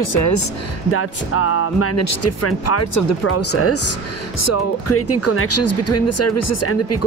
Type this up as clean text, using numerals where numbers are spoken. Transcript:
Services that manage different parts of the process. So creating connections between the services and the